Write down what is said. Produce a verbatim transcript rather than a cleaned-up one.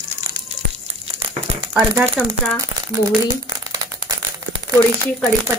अर्धा चमचा मोहरी, थोडीशी कढीपत्ता.